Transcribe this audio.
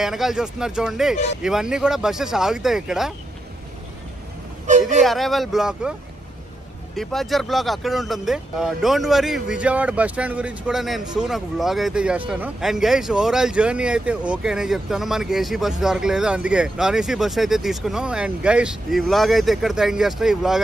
వెనకాల చూస్తున్నారు చూడండి, ఇవన్నీ కూడా బస్సెస్ ఆగుతాయి ఇక్కడ. ఇది arrival black, departure black అక్కడ ఉంటుంది. Don't worry, Vijayawada bus stand గురించి కూడా నేను సూన్ ఒక వ్లాగ్ అయితే చేస్తాను. And guys overall journey అయితే ఓకే అనే చెప్తాను. మనకి ఏసీ బస్ దొరకలేదు, అందుకే non AC bus అయితే తీసుకున్నాం. అండ్ గైస్ ఈ వ్లాగ్ అయితే ఎక్కడ ఎండ్ చేస్తా. ఈ వ్లాగ్.